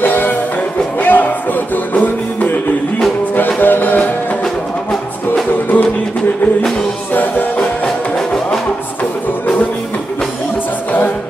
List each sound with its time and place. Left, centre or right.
0.0 s music: left
3.3 s music: left